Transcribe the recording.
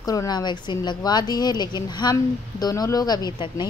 Corona vaccine लगवा दी है, लेकिन हम दोनों लोग अभी तक नहीं।